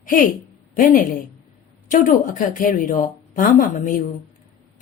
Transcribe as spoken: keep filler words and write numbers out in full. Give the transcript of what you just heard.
ဟေးဘယ်နဲ့လဲကျုပ်တို့အခက်ခဲတွေတော့ဘာမှမမေးဘူး။